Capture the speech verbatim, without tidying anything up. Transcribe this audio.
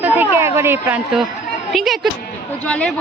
থেকে একবার এই প্রান্ত, ঠিক আছে, একটু জলের।